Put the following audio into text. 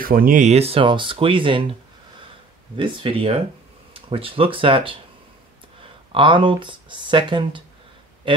Before New Year's, so I'll squeeze in this video, which looks at Arnold's second